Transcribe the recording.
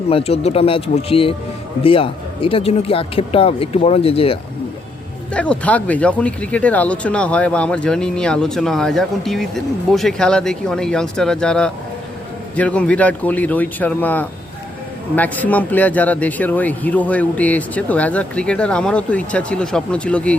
মানে 14টা ম্যাচ বসিয়ে দেয়া, এটার জন্য কি আক্ষেপটা একটু বরং যে দেখো, থাকবে। যখনই ক্রিকেটের আলোচনা হয় বা আমার জার্নি নিয়ে আলোচনা হয়, যখন টিভিতে বসে খেলা দেখি, অনেক ইয়াংস্টাররা যারা যেরকম বিরাট কোহলি, রোহিত শর্মা, ম্যাক্সিমাম প্লেয়ার যারা দেশের হয়ে হিরো হয়ে উঠে এসছে, তো as a cricketer আমারও তো ইচ্ছা ছিল, স্বপ্ন ছিল কি।